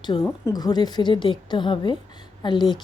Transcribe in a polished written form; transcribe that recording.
একটু ঘুরে ফিরে দেখতে হবে। আর লেক।